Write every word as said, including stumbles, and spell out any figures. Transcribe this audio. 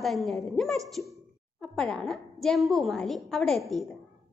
ചതഞ്ഞരഞ്ഞ് മരിച്ചു. അപ്പോഴാണ് ജംബുമാലി അവിടെ എത്തിയത്.